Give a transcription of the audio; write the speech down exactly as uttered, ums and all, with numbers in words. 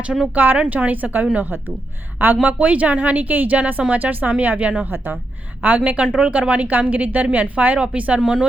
પાછળનું કારણ જાણી શકાયું ન હતું. આગમાં કોઈ જાનહાનિ કે ઈજાના સમાચાર સામે આવ્યા ન હતા. આગને કંટ્રોલ કરવાની કામગીરી દરમિયાન ફાયર ઓફિસર મનોજ.